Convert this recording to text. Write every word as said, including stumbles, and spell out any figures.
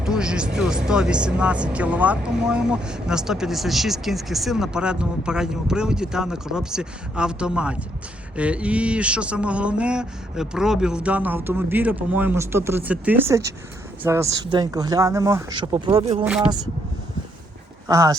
Потужністю сто вісімнадцять кіловат, по-моєму, на сто п'ятдесят шість кінських сил на передньому, передньому приводі та на коробці автоматі. Е, І що саме головне, е, пробіг в даного автомобіля, по-моєму, сто тридцять тисяч. Зараз швиденько глянемо, що по пробігу у нас. Ага,